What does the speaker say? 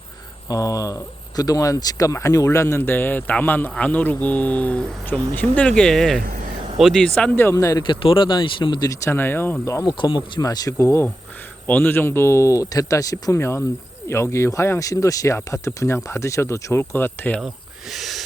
그동안 집값 많이 올랐는데 나만 안 오르고 좀 힘들게 어디 싼 데 없나 이렇게 돌아다니시는 분들 있잖아요. 너무 겁먹지 마시고 어느 정도 됐다 싶으면 여기 화양 신도시 아파트 분양 받으셔도 좋을 것 같아요.